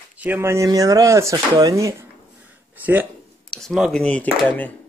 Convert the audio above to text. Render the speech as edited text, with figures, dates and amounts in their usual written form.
Чем они мне нравятся, что они все с магнитиками.